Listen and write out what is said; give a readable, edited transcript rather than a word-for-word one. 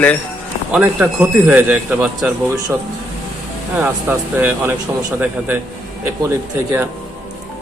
অনেকটা ক্ষতি হয়ে যায় একটা বাচ্চার ভবিষ্যৎ। হ্যাঁ, আস্তে আস্তে অনেক সমস্যা দেখা দেয় এই পলিপ থেকে।